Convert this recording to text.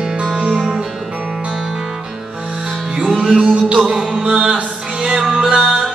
Y un luto más.